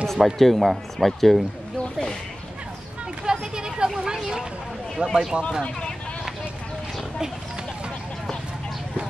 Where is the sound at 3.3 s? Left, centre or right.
Right.